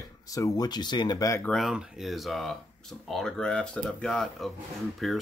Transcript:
So what you see in the background is some autographs that I've got of Drew Pearson.